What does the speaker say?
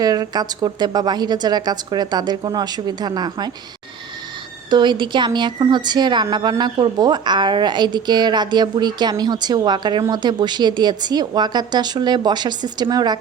কাজ করতে বা বাহিরে যারা কাজ করে তাদের কোনো অসুবিধা না হয়। তো এদিকে আমি এখন হচ্ছে রান্না বান্না করব। আর এদিকে রাদিয়া বুড়িকে আমি হচ্ছে ওয়াকারের মধ্যে বসিয়ে দিয়েছি। ওয়াকারটা আসলে বসার সিস্টেমেও।